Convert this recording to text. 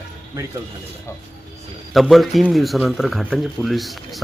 Medical झालेलं आहे. तब्बल 3 दिवसानंतर घाटंजी पोलीस.